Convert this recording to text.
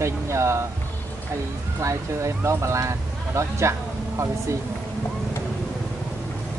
ទិញអីផ្លែឈើអីម្ដងមួយឡានម្ដងចាក់ឲ្យវាស៊ី។